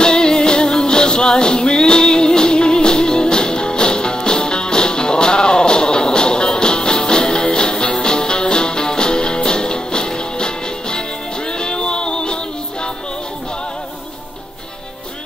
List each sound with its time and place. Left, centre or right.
0.0 s music: centre